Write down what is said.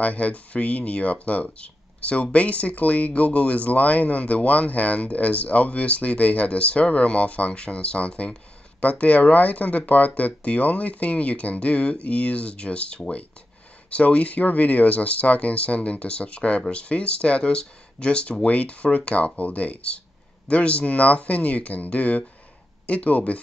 I had 3 new uploads. So basically, Google is lying on the one hand, as obviously they had a server malfunction or something, but they are right on the part that the only thing you can do is just wait. So if your videos are stuck in sending to subscribers feed status, just wait for a couple days. There's nothing you can do, it will be